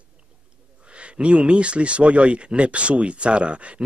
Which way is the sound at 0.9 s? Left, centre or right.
Right.